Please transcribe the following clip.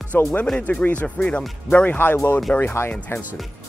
So limited degrees of freedom, very high load, very high intensity.